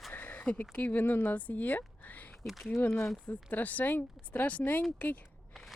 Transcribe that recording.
Який він у нас є, який у нас страшненький.